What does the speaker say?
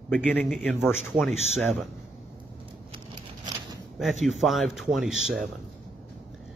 Beginning in verse 27. Matthew 5:27.